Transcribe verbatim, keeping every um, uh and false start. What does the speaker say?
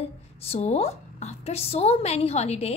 So after so many holidays.